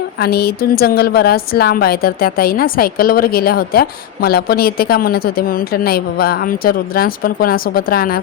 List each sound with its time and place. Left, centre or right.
0.2 s a woman's voice: left